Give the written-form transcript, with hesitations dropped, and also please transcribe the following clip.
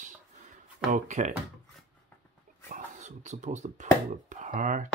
Okay, so it's supposed to pull apart.